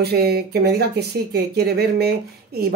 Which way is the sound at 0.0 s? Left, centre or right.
Right.